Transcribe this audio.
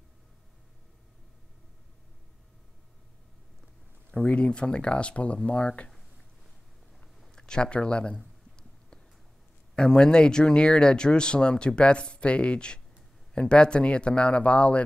A reading from the Gospel of Mark, chapter 11. And when they drew near to Jerusalem, to Bethphage and Bethany at the Mount of Olives,